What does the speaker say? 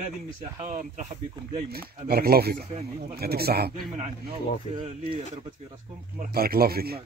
هذه المساحة مترحب بكم دائما. بارك الله فيك، يعطيك الصحة. دائما عندنا وقت اللي ضربت في راسكم. مرحبا. بارك الله فيك.